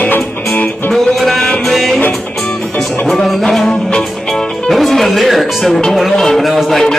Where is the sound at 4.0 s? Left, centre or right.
Centre.